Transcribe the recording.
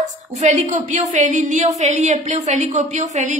Ou fer li kopie, ou fer li lir, ou fer li eple, ou fer li kopie, ou fer li